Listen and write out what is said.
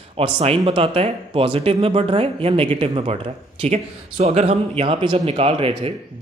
और साइन बताता है पॉजिटिव में बढ़ रहा है या नेगेटिव में बढ़ रहा है, ठीक है। सो अगर हम यहाँ पे जब निकाल रहे थे